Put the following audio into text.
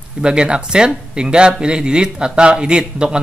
Di bagian aksen tinggal pilih delete atau edit. Untuk